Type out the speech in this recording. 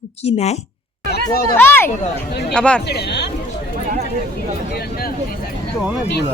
কি নেয়। আবার।